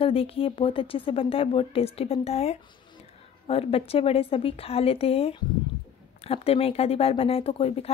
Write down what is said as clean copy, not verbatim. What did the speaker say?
देखिए बहुत अच्छे से बनता है, बहुत टेस्टी बनता है और बच्चे बड़े सभी खा लेते हैं। हफ्ते में एक आधी बार बनाए तो कोई भी खा।